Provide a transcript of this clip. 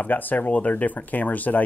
I've got several of their different cameras that I